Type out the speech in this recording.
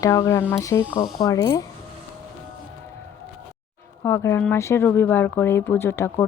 এটা অঘ্রাণ মাসেই করে। অঘ্রাণ মাসে রবিবার করে এই পুজোটা।